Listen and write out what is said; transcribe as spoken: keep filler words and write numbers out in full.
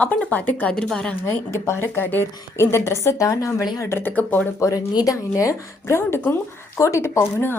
அப்படின்னு பார்த்து கதிர் வராங்க. இங்கே பாரு கதிர், இந்த ட்ரெஸ்ஸை தான் நான் விளையாடுறதுக்கு போட போகிறேன். நீ தான் என்ன கிரவுண்டுக்கும் கூட்டிகிட்டு போகணும்.